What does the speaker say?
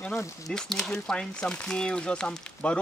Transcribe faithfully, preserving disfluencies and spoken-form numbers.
You know, this snake will find some caves or some burrow.